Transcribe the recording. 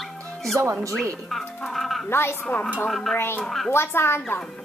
ZOMG. Nice one, Bone Brain. What's on them?